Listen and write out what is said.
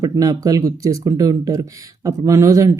జ్ఞాపకాలు గుర్తు చేసుకుంటూ ఉంటారు. అప్పుడు మనోజ్.